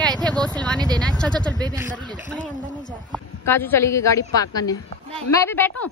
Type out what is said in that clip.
आए थे वो सिलवाने देना है। चल चल चल बेबी अंदर ही ले जाओ। नहीं अंदर नहीं जाते। काजू चली गई गाड़ी पार्क करने। मैं भी बैठूं?